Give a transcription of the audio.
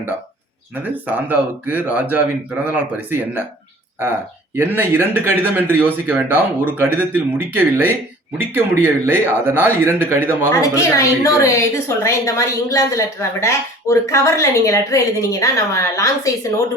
என்னது, சாந்தாவுக்கு ராஜாவின் பிறந்தநாள் பரிசு என்ன? என்ன இரண்டு கடிதம் என்று யோசிக்க வேண்டாம். ஒரு கடிதத்தில் முடிக்க முடியவில்லை, அதனால் இரண்டு கடிதமாக உங்களுக்கு அதுக்கே நான் இன்னொரு இது சொல்றேன். இந்த மாதிரி இங்கிலாந்து லெட்டரை விட ஒரு கவர்ல நீங்க லெட்டர் எழுதுனீங்கன்னா நம்ம long size note.